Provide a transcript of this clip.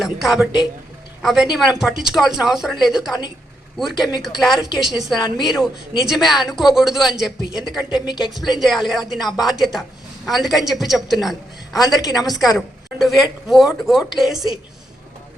కాబట్టి అవన్నీ మనం పట్టించుకోవాల్సిన అవసరం లేదు. కానీ ఊరికే మీకు క్లారిఫికేషన్ ఇస్తున్నాను, మీరు నిజమే అనుకోకూడదు అని చెప్పి, ఎందుకంటే మీకు ఎక్స్ప్లెయిన్ చేయాలి కదా, అది నా బాధ్యత, అందుకని చెప్పి చెప్తున్నాను. అందరికీ నమస్కారం. రెండు ఓట్లు వేసి.